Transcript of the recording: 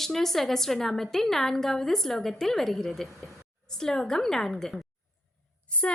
விஷ்ணு சகஸ்ரநாமத்தின் 4வது ஸ்லோகத்தில் வருகிறது. ஸ்லோகம் 4.